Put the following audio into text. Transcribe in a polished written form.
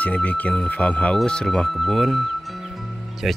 Sini bikin farmhouse, rumah kebun.